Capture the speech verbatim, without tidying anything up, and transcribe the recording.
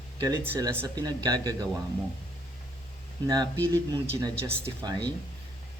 Galit sila sa pinaggagawa mo na pilit mong gina-justify.